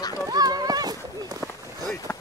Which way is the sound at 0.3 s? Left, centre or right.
Right.